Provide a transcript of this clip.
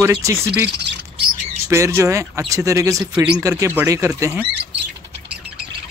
पूरे चिक्स भी पेड़ जो है अच्छे तरीके से फीडिंग करके बड़े करते हैं।